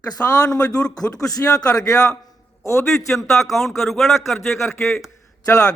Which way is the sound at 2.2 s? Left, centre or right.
Left.